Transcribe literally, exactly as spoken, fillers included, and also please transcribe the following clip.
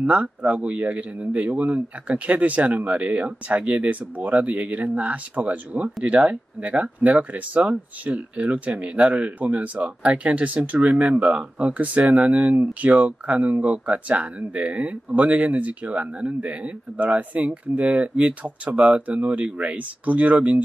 했나? 라고 이야기를 했는데 요거는 약간 캐듯이 하는 말이에요. 자기에 대해서 뭐라도 얘기를 했나 싶어가지고. Did I? 내가? 내가 그랬어? She looked at me. 나를 보면서 I can't seem to remember. 어, 글쎄 나는 기억하는 것 같지 않은데 뭔 얘기했는지 기억 안 나는데. But I think, 근데 we talked about the Nordic race. 북유럽 민족.